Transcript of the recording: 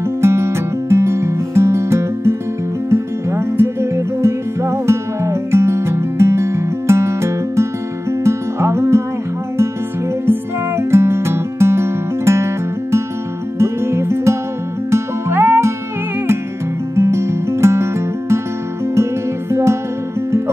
Run to the river, we float away. All of my heart is here to stay. We float away. We float.